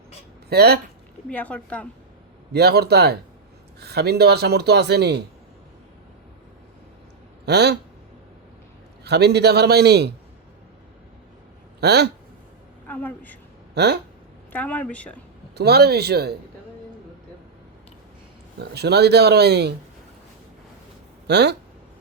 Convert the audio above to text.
হ্যাঁ? বিয়া করতাম। বিয়া করতায়? কাবিন দেওয়ার সামর্থ্য আছে নি? হ্যাঁ, কাবিন দিতা পারবায় নি? হ্যাঁ? আমার বিষয়। হ্যাঁ? এটা আমার বিষয়। তোমার বিষয়। সোনা দিতা পারবায় নি? হ্যাঁ?